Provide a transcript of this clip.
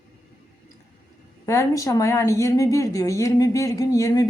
Vermiş ama yani 21 diyor. 21 gün 21.